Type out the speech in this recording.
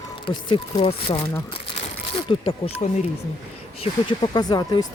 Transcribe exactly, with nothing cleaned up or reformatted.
Ось цих круасанах. Ну, тут також вони різні. Ще хочу показати ось.